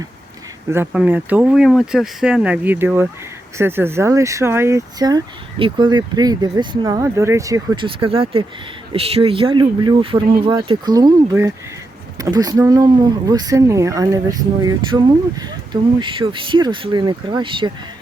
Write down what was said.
Запам'ятовуємо це все на відео, все це залишається. І коли прийде весна, до речі, я хочу сказати, що я люблю формувати клумби в основному восени, а не весною. Чому? Тому що всі рослини краще.